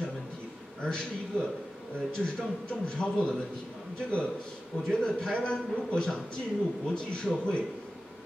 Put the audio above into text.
问题，而是一个就是政治操作的问题嘛。这个我觉得台湾如果想进入国际社会。